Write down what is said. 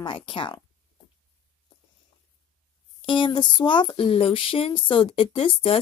My account. And the Suave Lotion, so this does